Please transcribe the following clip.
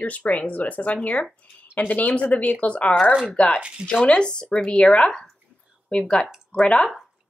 Springs is what it says on here. And the names of the vehicles are, we've got Jonas Riviera, we've got Greta,